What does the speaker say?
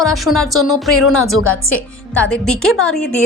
পড়াশোনার জন্য প্রেরণা যোগাচ্ছে, তাদের দিকে বাড়িয়ে দিয়ে।